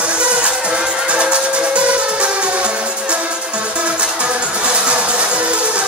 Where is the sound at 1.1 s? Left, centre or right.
Right.